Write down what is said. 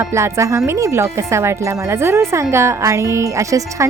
आपला आजचा हा मिनी ब्लॉग कसा वाटला मला जरूर सांगा आणि असेच छान.